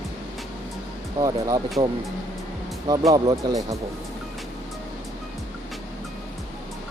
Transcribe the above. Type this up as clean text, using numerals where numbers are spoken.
ก็เดี๋ยวเราไปชม รอบๆรถกันเลยครับผม